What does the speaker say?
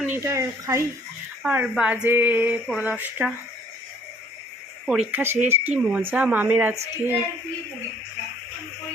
এটা খাই। আর বাজে 9:45। পরীক্ষা শেষ, কি মজা মামের আজকে।